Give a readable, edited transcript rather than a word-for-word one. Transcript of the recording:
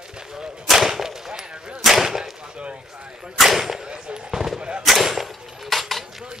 Man, I really like that Glock 35. It was really.